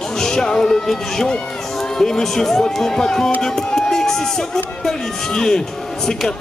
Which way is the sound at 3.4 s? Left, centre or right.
Centre.